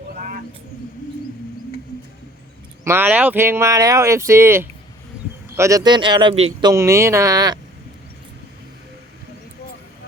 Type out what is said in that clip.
มาแล้วเพลงมาแล้ว FC ก็จะเต้นแอโรบิกตรงนี้นะฮะ